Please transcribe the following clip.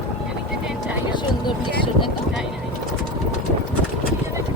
সুন্দর দৃশ্য দেখো।